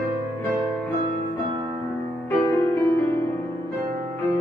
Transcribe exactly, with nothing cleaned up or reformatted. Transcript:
(no speech)